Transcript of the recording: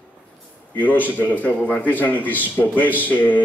Οι Ρώσοι τελευταία βομβαρδίζανε τις πομπές.